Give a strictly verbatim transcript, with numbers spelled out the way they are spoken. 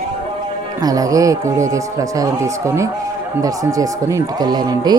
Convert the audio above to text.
అలాగే వీడియో తీసి ప్రసాదం తీసుకొని దర్శనం చేసుకొని ఇంటికి వెళ్ళానండి.